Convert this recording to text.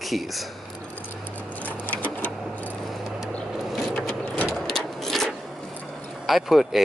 Keys. I put